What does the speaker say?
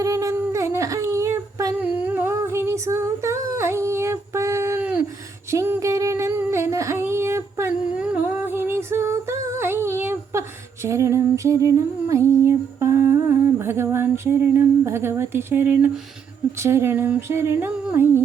నందన అయ్యప్పన్ మోహిని సూత అయ్యప్పన్, శంకరనందన అయ్యప్పన్ మోహిని సూత అయ్యప్ప, శరణం శరణం అయ్యప్ప, భగవాన్ శరణం భగవతి శరణం, శరణం శరణం.